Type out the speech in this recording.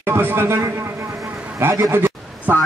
പ്രശ്നങ്ങൾ രാജ്യത്ത്.